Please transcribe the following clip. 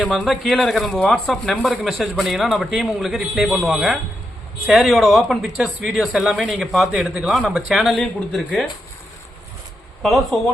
இருந்தால் கீழே இருக்கிற நம்ம வாட்ஸ்அப் நம்பருக்கு மெசேஜ் பண்ணீங்கன்னா நம்ம டீம் உங்களுக்கு ரிப்ளை பண்ணுவாங்க. சேரீயோட open pictures, videos எல்லாமே நீங்கள் பார்த்து எடுத்துக்கலாம். நம்ம சேனல்லையும் கொடுத்துருக்கு. கலர்ஸ் ஒவ்வொரு.